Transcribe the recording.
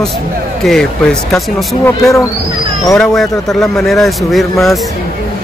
Que pues casi no subo, pero ahora voy a tratar la manera de subir más.